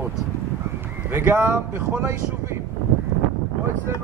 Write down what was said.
וגם בכל היישובים, לא אצלנו.